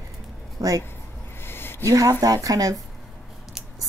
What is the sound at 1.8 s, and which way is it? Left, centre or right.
Speech, right.